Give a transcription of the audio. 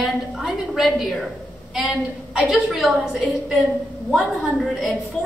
And I'm in Red Deer, and I just realized it has been 104.